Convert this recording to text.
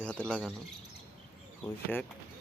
হাতে লাগানো পুঁই শাক।